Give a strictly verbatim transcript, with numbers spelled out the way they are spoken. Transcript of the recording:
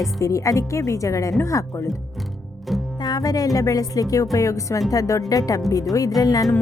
ಬಯಸ್ತೀರಿ ಅದಕ್ಕೆ ಬೀಜಗಳನ್ನು ಹಾಕ್ಕೊಳ್ಳೋದು. ತಾವರೆ ಎಲ್ಲ ಬೆಳೆಸಲಿಕ್ಕೆ ಉಪಯೋಗಿಸುವಂಥ ದೊಡ್ಡ ಟಬ್ ಇದು. ಇದರಲ್ಲಿ ನಾನು.